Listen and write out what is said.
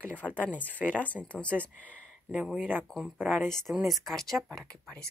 Que le faltan esferas, entonces le voy a ir a comprar una escarcha para que parezca.